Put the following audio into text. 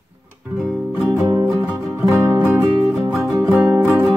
(no speech)